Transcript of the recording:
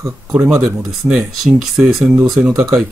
これまでもですね、新規性、扇動性の高い。